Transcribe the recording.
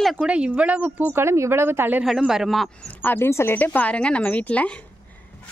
கூட இவ்வளவு பூக்களும் இவ்வளவு தளிர்களும் வருமா அப்படின்னு சொல்லிட்டு பாருங்கள். நம்ம வீட்டில்.